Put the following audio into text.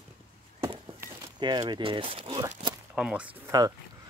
There it is. Almost fell.